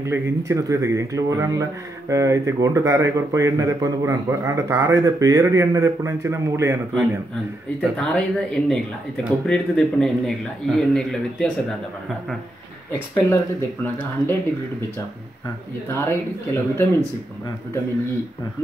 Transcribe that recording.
ಎಂಕ್ಲೆಗ್ ಇಂಚಿನ ತೂಯದಗೆ ಎಂಕ್ಲು ಓಲನ್ಲ ಇತ್ತೆ ಗೊಂಟು ತಾರಾಯಿ ಕೊರ್ಪ ಎಣ್ಣೆ ದೆಪ್ಪಂದು ಪೂರ ಅನ್ಪ ಆಂಡ ತಾರಾಯಿದ ಪೇರಡಿ ಎಣ್ಣೆ ದೆಪ್ಪುನಂಚಿನ ಮೂಲೆ ಏನ ತೂಯಿನ. ಇತ್ತೆ ತಾರಾಯಿದ ಎಣ್ಣೆಗ್ಲ ಇತ್ತೆ ಕೊಬ್ಬರಿ ಹಿಡ್ದು ದೆಪ್ಪುನ ಎಣ್ಣೆಗ್ಲ ಈ ಎಣ್ಣೆಗ್ಲ ವ್ಯತ್ಯಾಸ ದಾದ ಪಂಡ ಎಕ್ಸ್ಪೆಲ್ಲರ್ ದೆಪ್ಪುನಾಗ 100 ಡಿಗ್ರಿ ಬೆಚ್ಚಾಪುಂಡು. ಈ ತಾರಾಯಿಡ್ ಕೆಲವು ವಿಟಮಿನ್ಸ್ ಇಪ್ಪುಂಡು, ವಿಟಮಿನ್ ಇ.